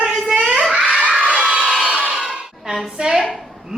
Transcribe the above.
Is it? And say.